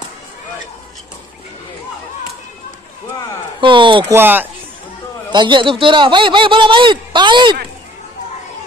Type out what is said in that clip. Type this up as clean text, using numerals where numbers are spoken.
Oh, kuat. Target tu betul dah. Baik, baik, bola baik. Baik.